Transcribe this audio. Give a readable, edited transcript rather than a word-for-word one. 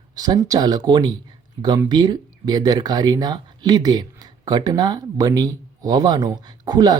સંચાલકોની ગંભીર બેદરકારીના લીધે ઘટના બની હોવાનો ખુલાસો.